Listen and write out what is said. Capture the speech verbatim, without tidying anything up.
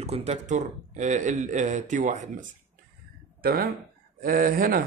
Contactor ال T واحد مثلا. تمام. آه، هنا.